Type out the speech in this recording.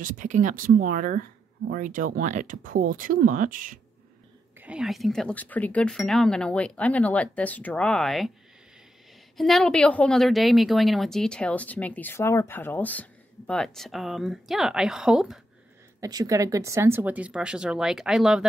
Just picking up some water where I don't want it to pool too much. Okay, I think that looks pretty good for now. I'm gonna wait. I'm gonna let this dry. And that'll be a whole nother day, me going in with details to make these flower petals. But yeah, I hope that you've got a good sense of what these brushes are like. I love them.